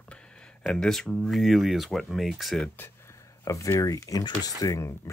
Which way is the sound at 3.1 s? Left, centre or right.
Left.